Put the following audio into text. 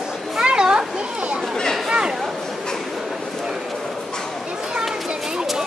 ハロー。ハロー。ハローじゃないよ。